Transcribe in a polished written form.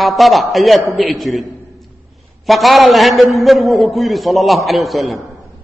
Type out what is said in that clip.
Ayaa ku dhici jiray. Faqaala laha nebigu, nebigu wuxuu ku yidhi sala allahu calayh wasalam.